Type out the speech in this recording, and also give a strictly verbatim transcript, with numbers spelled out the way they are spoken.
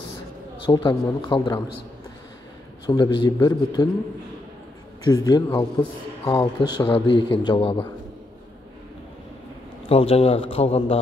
Сол таңбаны қалдырамыз. Сонда бізде бір бүтін жүзден алпыс алты шығады екен жауабы. Ал жаңағы қалғанда.